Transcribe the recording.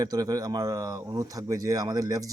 তরফে আমার অনুরোধ থাকবে যে আমাদের লেফট।